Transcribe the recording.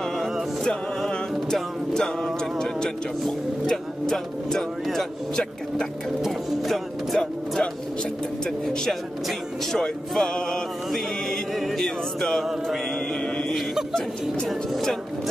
Dun dun dun dun dun dun dun dun dun dun dun dun dun dun dun dun. Shelly Troy Lee is the queen. Dun, dun, dun, dun.